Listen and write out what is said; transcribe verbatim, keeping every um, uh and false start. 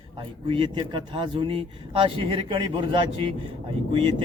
ऐकू येते कथा जुनी अशी हिरकणी बुरुजाची, ऐकू येते.